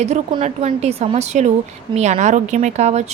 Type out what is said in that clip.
ఎదుర్కొన్నటువంటి సమస్యలు మీ అనారోగ్యమే కావచ్చు.